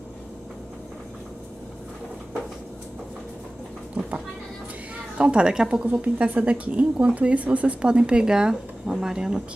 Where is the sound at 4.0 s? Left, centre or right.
Right.